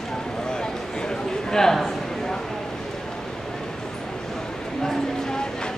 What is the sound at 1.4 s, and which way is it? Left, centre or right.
Speech, centre.